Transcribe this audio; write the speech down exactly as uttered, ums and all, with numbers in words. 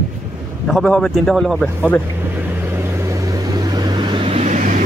হবে হবে তিনটা হলে হবে হবে।